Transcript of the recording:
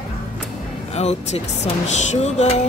I'll take some sugar.